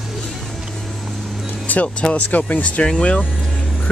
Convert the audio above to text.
Tilt telescoping steering wheel.